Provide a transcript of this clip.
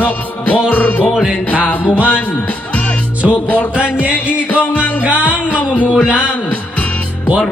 Borbolen tamu man. Suportan ye ikong anggang mamumulang.